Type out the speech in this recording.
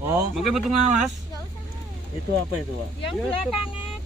Oh. Mungkin metu ngalas. Itu apa itu, Pak? Yang belakangnya.